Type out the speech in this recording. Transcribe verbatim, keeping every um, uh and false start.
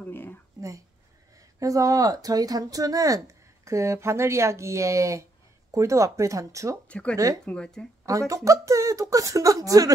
네. 그래서 저희 단추는 그 바늘이야기의 골드 와플 단추. 제 거가 더 예쁜 것 같아? 아니, 똑같아. 똑같은 단추를.